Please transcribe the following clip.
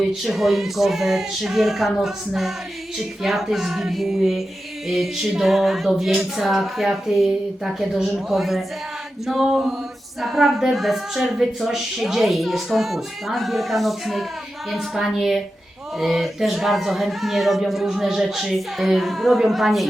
Czy choinkowe, czy wielkanocne, czy kwiaty z bibuły, czy do wieńca kwiaty takie dożynkowe. No naprawdę bez przerwy coś się dzieje. Jest konkurs pań wielkanocnych, więc panie też bardzo chętnie robią różne rzeczy. Robią panie.